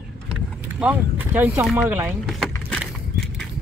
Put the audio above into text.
បងជើញចុះមើលកន្លែង។